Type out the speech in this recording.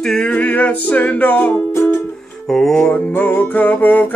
Mysterious and dark. One more cup of